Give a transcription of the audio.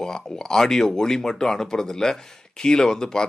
Audio ஒளி மட்டும் அனுப்புறதில்ல, கீழே வந்து.